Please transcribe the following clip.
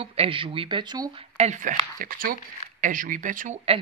أجوبة الفهم، تكتب أجوبة.